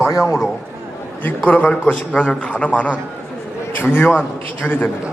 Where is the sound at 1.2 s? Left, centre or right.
Left.